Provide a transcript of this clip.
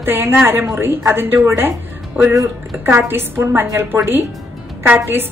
തേങ്ങ അരമുറി, അതിന്റെ കൂടെ ഒരു 1/4 ടീസ്പൂൺ മഞ്ഞൾപ്പൊടി, 1/4.